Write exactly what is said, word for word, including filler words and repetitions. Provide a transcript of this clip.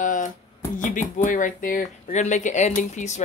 Uh, you big boy right there. We're gonna make an ending piece right.